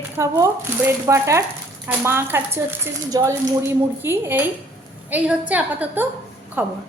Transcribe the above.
খাবো bread butter, আর মা খাচ্ছে হচ্ছে জল মুড়ি মুড়কি। এই হচ্ছে আপাতত খবর।